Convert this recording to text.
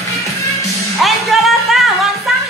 Angela 晚上。